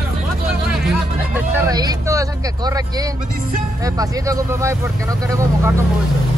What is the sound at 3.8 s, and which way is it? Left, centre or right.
Speech, centre.